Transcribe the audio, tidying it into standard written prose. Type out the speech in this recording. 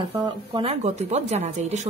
Alpha কণার গতিপথ জানা যায়। এটা।